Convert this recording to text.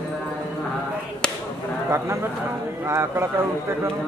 కట్నం పెడుతున్నాం అక్కడక్కడ పెట్టాను.